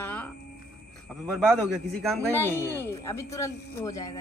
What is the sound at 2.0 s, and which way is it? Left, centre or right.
A woman's voice, centre.